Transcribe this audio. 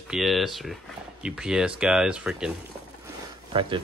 USPS or UPS guys freaking practically.